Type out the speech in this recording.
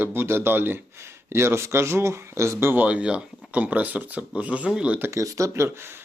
Буде далі, я розкажу. Збиваю я компресор, це зрозуміло, і такий степлер.